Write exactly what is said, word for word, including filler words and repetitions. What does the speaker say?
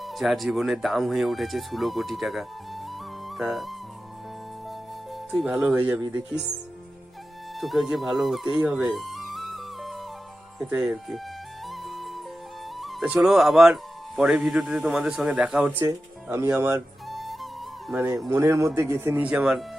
যার জীবনের দাম হয়ে উঠেছে ষোলো কোটি টাকা। তা তুই ভালো হয়ে যাবি, দেখিস, তোকে যে ভালো হতেই হবে, এটাই আর কি। তা চলো, আবার পরের ভিডিওতে তোমাদের সঙ্গে দেখা হচ্ছে। আমি আমার মানে মনের মধ্যে গেঁথে নিয়েছি আমার।